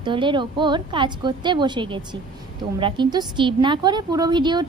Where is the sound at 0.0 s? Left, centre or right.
Centre.